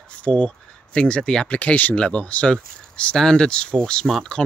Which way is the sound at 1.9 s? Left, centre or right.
Left.